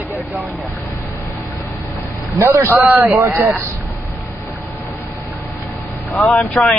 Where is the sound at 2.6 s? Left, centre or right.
Right.